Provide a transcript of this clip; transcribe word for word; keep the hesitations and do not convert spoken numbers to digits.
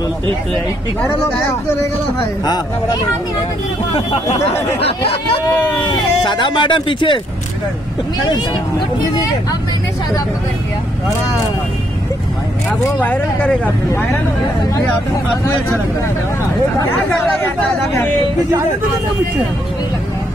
हाँ शादाब मैडम पीछे। मेरी मुट्ठी में अब मैंने शादाब को कर लिया। अब वो वायरल करेगा। वायरल आपको आपको अच्छा लगता है। क्या कर रहा है?